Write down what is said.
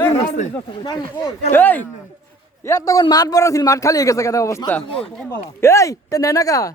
এই এতক্ষণ মাঠ ভরা ছিল, মাঠ খালি হয়ে গেছে, কেন অবস্থা? এই তে নেনাকা।